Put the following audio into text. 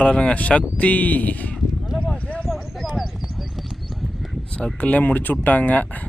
சக்தி சர்க்கிளே முடிச்சு விட்டாங்க.